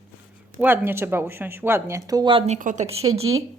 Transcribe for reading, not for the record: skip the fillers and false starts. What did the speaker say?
Ładnie trzeba usiąść, ładnie. Tu ładnie kotek siedzi.